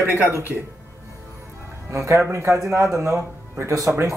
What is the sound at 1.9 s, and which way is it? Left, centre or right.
Speech, right.